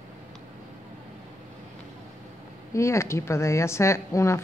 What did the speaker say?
Y aquí podéis hacer una